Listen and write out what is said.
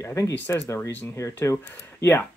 I think he says the reason here too. Yeah.